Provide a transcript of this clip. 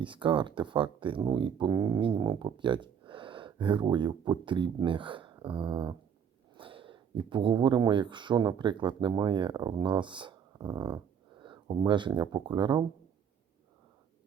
Війська, артефакти, ну і по мінімум по 5 героїв потрібних. І поговоримо, якщо, наприклад, немає в нас обмеження по кольорам.